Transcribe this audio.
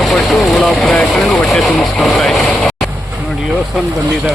ಪಟ್ಟು ಹುಳ ಹಾಕೊಂಡು ಹೊಟ್ಟೆ ತುಂಬಿಸ್ಕೊಳ್ತಾ ಇತ್ತು. ನೋಡಿ, ಯೋಸನ್ ಬಂದಿದ್ದಾಳೆ.